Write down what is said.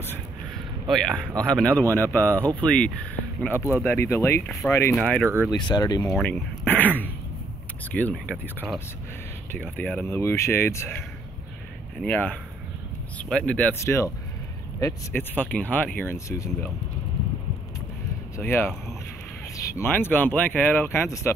Oh yeah, I'll have another one up. Hopefully, I'm gonna upload that either late Friday night or early Saturday morning. Excuse me, I got these coughs. Take off the Adam the Woo shades. And yeah, sweating to death still. It's fucking hot here in Susanville. So yeah, mine's gone blank. I had all kinds of stuff.